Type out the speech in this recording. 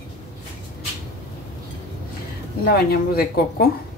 La bañamos de coco.